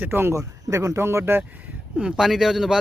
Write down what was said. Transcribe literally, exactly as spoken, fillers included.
টঙ্গর দেখুন, টঙ্গরটা পানি দেওয়ার জন্য।